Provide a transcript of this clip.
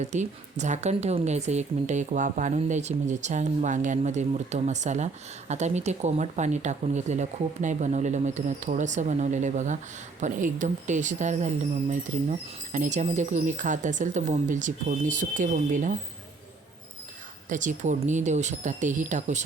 ती झाकण ठेवून घ्यायचं 1 मिनटं, एक वाफ आणून द्यायची, म्हणजे छान वांग्यांमध्ये मुरतो मसाला. आता मी ते कोमट पाणी टाकून घेतलेलं, खूप नाही बनवलेलं मैत्रिणी, थोडंसं बनवलेलं आहे बघा, पण एकदम टेस्टदार झालेलं मग मैत्रिणींनो. आणि याच्यामध्ये तुम्ही खात असेल तर बोंबीलची फोडणी, सुके बोंबील त्याची फोडणी देऊ शकता, तेही टाकू शकता.